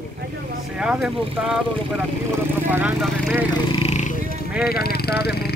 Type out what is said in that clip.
Se ha desmontado el operativo de propaganda de Megan. Megan está desmontada.